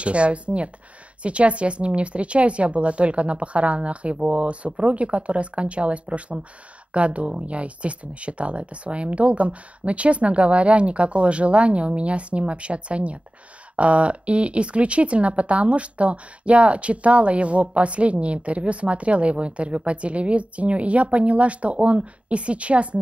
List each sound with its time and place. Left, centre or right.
0.0 s speech: right